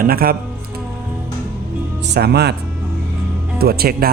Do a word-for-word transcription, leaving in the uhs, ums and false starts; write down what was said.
นะครับ สามารถ ตรวจเช็คได้